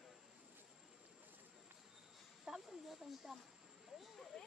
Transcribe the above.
ចាំទៅយកទៅចាំ។